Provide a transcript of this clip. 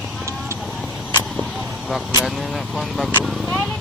Bakla na na kuan bago.